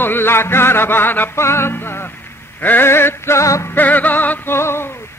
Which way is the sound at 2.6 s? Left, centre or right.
Left.